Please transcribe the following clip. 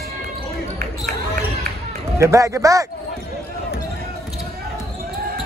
Get back, get back.